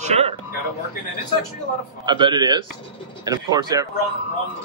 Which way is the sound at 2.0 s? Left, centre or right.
Centre.